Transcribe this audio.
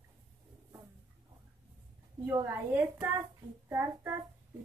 Dio galletas y tartas y.